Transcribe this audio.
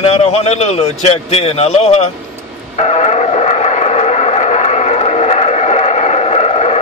Out of Honolulu checked in. Aloha.